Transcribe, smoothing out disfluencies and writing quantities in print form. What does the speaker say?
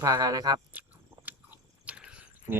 พากันนะครับ